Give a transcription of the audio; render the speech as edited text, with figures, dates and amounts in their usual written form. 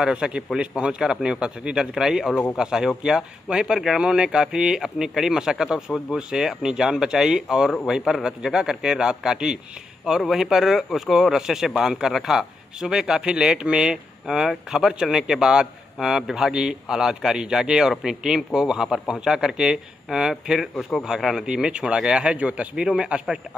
रेवसा की पुलिस पहुंचकर अपनी उपस्थिति दर्ज कराई और लोगों का सहयोग किया। वहीं पर ग्रामीणों ने काफ़ी अपनी कड़ी मशक्कत और सूझबूझ से अपनी जान बचाई और वहीं पर रत जगह करके रात काटी और वहीं पर उसको रस्से से बांध कर रखा। सुबह काफ़ी लेट में खबर चलने के बाद विभागीय आला अधिकारी जागे और अपनी टीम को वहां पर पहुंचा करके फिर उसको घाघरा नदी में छोड़ा गया है, जो तस्वीरों में स्पष्ट।